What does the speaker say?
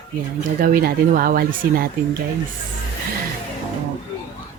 Yan, gagawin natin, wawalisin natin, guys. Oo.